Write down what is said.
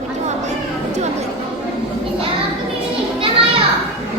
എല്ലാവർക്കും ഇവനെ ഇഷ്ടമായോ?